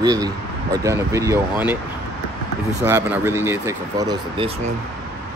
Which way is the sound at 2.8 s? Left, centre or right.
Centre.